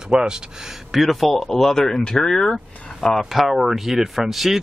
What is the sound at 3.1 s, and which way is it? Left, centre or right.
Speech, centre.